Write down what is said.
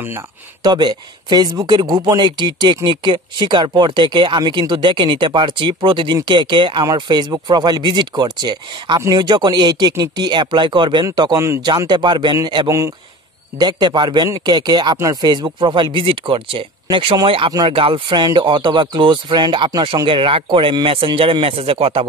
না। তবে ফেসবুকের গোপন একটি টেকনিক শিকার পর থেকে আমি কিন্তু দেখে নিতে পারছি প্রতিদিন কে কে আমার Facebook profile visit করছে। আপনিও যখন এই টেকনিকটি অ্যাপ্লাই করবেন তখন জানতে পারবেন এবং দেখতে পারবেন কে কে আপনার Facebook profile visit করছে। অনেক সময় আপনার গার্লফ্রেন্ড অথবা ক্লোজ ফ্রেন্ড আপনার সঙ্গে রাগ করে মেসেঞ্জারে মেসেজে কথা।